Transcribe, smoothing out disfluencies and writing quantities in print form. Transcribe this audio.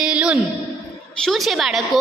શું છે બાળકો?